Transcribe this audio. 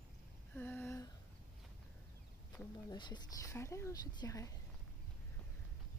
Bon, on a fait ce qu'il fallait, hein, je dirais.